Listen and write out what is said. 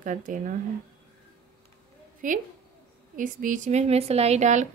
कर देना है। फिर इस बीच में हमें सिलाई डाल।